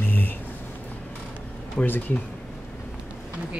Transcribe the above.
Where's the key? Okay.